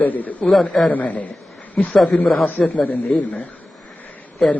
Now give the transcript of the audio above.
Dedi. Ulan Ermeni, misafirimi rahatsız etmedin değil mi?